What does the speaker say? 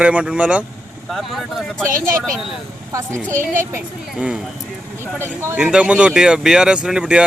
ఏమంటుంది మళ్ళా? చేంజ్ అయిపోయింది, ఫస్ట్ చేంజ్ అయిపోయింది. ఇప్పుడు ఇంకో ఇంతకుముందు బీఆర్ఎస్ నుండి ఇప్పుడు.